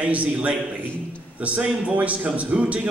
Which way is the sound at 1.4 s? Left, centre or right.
Right.